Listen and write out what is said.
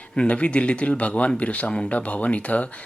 नवी दिल्लीतील भगवान बिरसा मुंडा भवन इथं.